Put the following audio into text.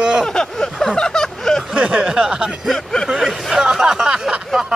びっくりした。